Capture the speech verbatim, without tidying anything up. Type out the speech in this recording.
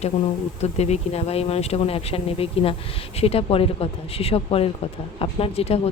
কোনো উত্তর দেবে কি না বা এই মানুষটা কোনো অ্যাকশান নেবে কি না, সেটা পরের কথা, সেসব পরের কথা। আপনার যেটা।